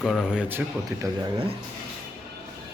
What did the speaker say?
করা হয়েছে প্রতিটা জায়গায়।